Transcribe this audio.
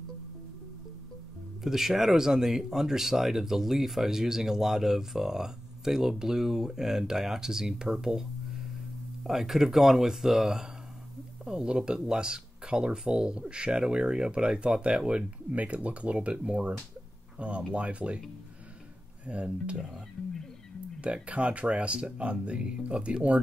For the shadows on the underside of the leaf, I was using a lot of phthalo blue and dioxazine purple. I could have gone with a little bit less colorful shadow area, but I thought that would make it look a little bit more lively. And that contrast on the of the orange.